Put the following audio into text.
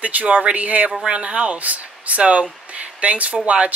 That you already have around the house. So thanks for watching.